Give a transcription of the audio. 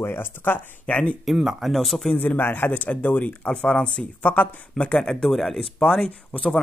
أصدقاء، يعني إما أنه سوف ينزل معنا حدث الدوري الفرنسي فقط مكان الدوري الإسباني، وسوف.